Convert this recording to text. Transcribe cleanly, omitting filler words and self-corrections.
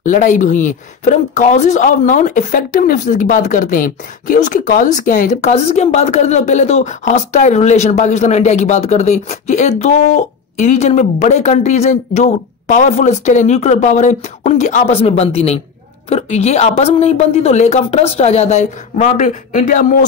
लड़ाई भी हुई है। फिर हम causes of non effectiveness की बात करते हैं कि उसके कॉजेज क्या हैं। जब कॉजेज की हम बात करते हैं तो पहले तो हॉस्टाइल रिलेशन पाकिस्तान इंडिया की बात करते हैं कि ये दो रीजन में बड़े कंट्रीज हैं जो पावरफुल स्टेट है, न्यूक्लियर पावर है, उनकी आपस में बनती नहीं। फिर ये आपस में नहीं बनती तो lack of trust आ जाता है वहां पे। India most